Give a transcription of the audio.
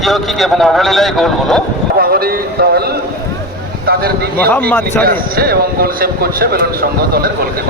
Kick এবং অবলীলায় গোল হলো। আবাহনী দল তাদের দ্বিতীয় কিক নিতে মোহাম্মদ শরীফ। আসছে এবং গোল সেভ করছে মিলন সংঘ দলের গোলকিপার।